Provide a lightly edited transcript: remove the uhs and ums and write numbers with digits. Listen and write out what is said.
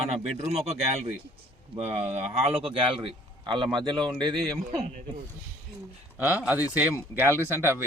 మన బెడ్రూమ్ ఒక gallery, hall ఒక గ్యాలరీ, వాళ్ళ మధ్యలో ఉండేది ఏమో అది సేమ్ గ్యాలరీస్ అంటే అవే.